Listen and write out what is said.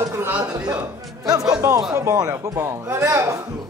Outro lado ali, ó. Não, ficou bom, Léo, ficou bom. Valeu!